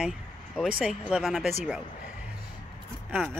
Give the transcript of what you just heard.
I always say I live on a busy road.